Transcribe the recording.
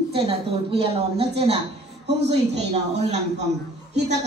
Chena Tuolpuia lawmna chena hung zui thei naw unlang khawm, hi taka.